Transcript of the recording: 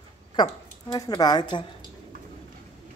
Kom, even naar buiten.